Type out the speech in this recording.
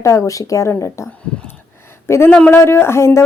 ആഘോഷിക്കാറുണ്ട് കേട്ടോ. അപ്പോൾ ഇത് നമ്മളൊരു ഹൈന്ദവ